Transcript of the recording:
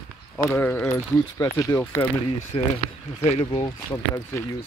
Other good Patterdale families available. Sometimes they use